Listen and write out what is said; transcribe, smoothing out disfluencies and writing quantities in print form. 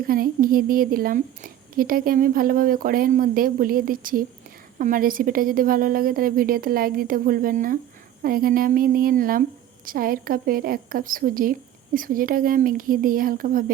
এখানে ঘি দিয়ে দিলাম। ঘিটাকে আমি ভালোভাবে কড়াইয়ের মধ্যে বুলিয়ে দিচ্ছি। আমার রেসিপিটা যদি ভালো লাগে তাহলে ভিডিওতে লাইক দিতে ভুলবেন না। আর এখানে আমি নিয়ে নিলাম চায়ের কাপের 1 কাপ সুজি। এই সুজিটাকে আমি ঘি দিয়ে হালকাভাবে।